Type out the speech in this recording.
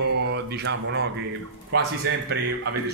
Diciamo, no, che quasi sempre avete.